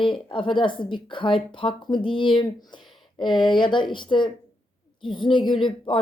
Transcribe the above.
Affedersiniz bir kaypak mı diyeyim ya da işte yüzüne gülüp.